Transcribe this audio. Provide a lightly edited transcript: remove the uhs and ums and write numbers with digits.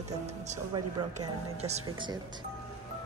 It's already broken. I just fix it.